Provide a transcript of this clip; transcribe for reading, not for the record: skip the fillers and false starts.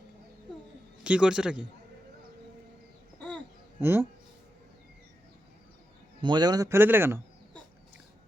কি করছো এটা কি? হুম, মোজাগুলো সব ফেলে দিলে কেন?